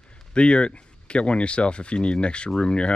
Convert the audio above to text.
The yurt, get one yourself if you need an extra room in your house.